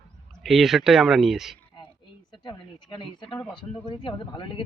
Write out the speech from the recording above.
এই রিসোর্টটাই আমরা নিয়েছি। হ্যাঁ, এই রিসোর্টটা আমরা নিয়েছি, কারণ এই রিসোর্টটা আমরা পছন্দ করেছি, আমাদের ভালো লেগেছে।